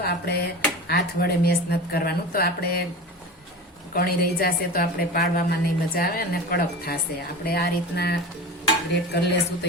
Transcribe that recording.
આપણે હાથ વડે મેશ નથી કરવાનું, તો આપણે કણી રહી જશે તો આપણે પાડવામાં નહીં મજા આવે અને કડક થશે. આપણે આ રીતના ગ્રેટ કરી લેશું તો.